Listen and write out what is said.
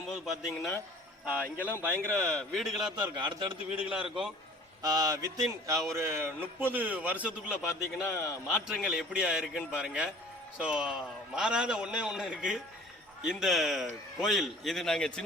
போது பார்த்தீங்கன்னா இங்கெல்லாம் பயங்கர வீடுகளாக தான் இருக்கும், அடுத்தடுத்து வீடுகளாக இருக்கும். வித்தின் ஒரு 30 வருஷத்துக்குள்ள பார்த்தீங்கன்னா மாற்றங்கள் எப்படி ஆயிருக்குன்னு பாருங்க. ஸோ மாறாத ஒன்றே ஒன்று இருக்கு, இந்த கோயில். இது நாங்கள் சின்ன